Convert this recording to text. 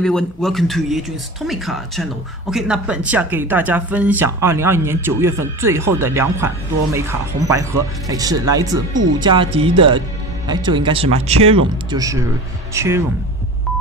Everyone, welcome to 叶君 Tomica Channel。OK，那本期啊给大家分享2021年9月份最后的两款多美卡红白盒，哎，是来自布加迪的，哎，这个应该是什么？Chiron，就是 Chiron。